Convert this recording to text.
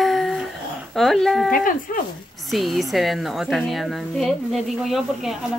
Hola. ¿Está cansado? Sí, se denota, sí, Noemí. Le digo yo porque a la